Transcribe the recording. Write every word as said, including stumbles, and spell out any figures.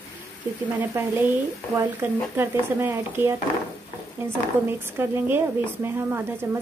क्योंकि मैंने पहले ही बॉईल कर, करते समय ऐड किया था। इन सबको मिक्स कर लेंगे। अभी इसमें हम आधा चम्मच।